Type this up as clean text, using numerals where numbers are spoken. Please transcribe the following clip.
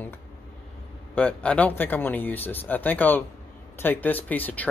But I don't think I'm going to use this. I think I'll take this piece of